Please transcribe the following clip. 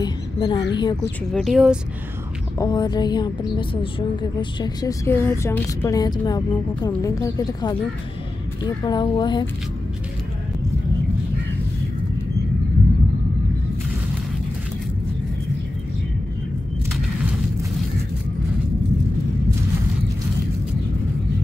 बनानी है कुछ वीडियोस। और यहाँ पर मैं सोच रही हूँ कि कुछ टेक्सचर्स के अगर चंक्स पड़े हैं तो मैं आप लोगों को क्रम्बलिंग करके दिखा दूँ। ये पड़ा हुआ है।